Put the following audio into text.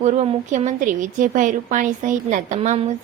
પૂર્વ મુખ્યમંત્રી વિજયભાઈ રૂપાણી સહિતના તમામ.